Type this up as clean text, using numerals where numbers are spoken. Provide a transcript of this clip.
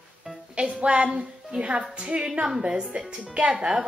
Is when you have two numbers that together,